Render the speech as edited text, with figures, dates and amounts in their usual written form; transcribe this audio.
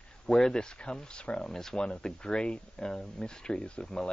Where this comes from is one of the great mysteries of molecular.